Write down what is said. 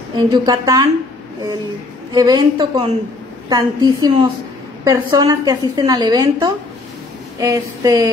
En Yucatán, el evento con tantísimas personas que asisten al evento.